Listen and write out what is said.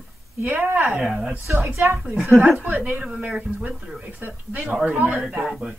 Yeah. Yeah, that's... So exactly. So that's what Native Americans went through, except they don't call it that. But...